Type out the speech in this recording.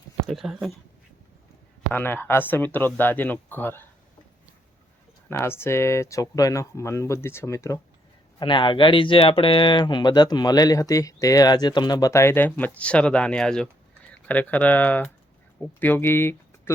દેખાય? અને આ છે મિત્રો દાદીનું ઘર અને આ છે છોકરો એનો મનબુદ્ધિ છે મિત્રો. અને આગળ જે આપણે મદદ મળેલી હતી તે આજે તમને બતાવી દે. મચ્છરદાની આજે ખરેખર ઉપયોગી.